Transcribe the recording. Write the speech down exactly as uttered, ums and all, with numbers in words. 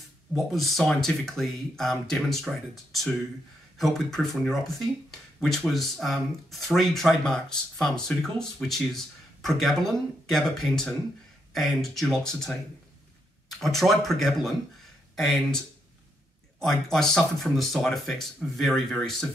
What was scientifically um, demonstrated to help with peripheral neuropathy, which was um, three trademarked pharmaceuticals, which is pregabalin, gabapentin, and duloxetine. I tried pregabalin and I, I suffered from the side effects very, very severely.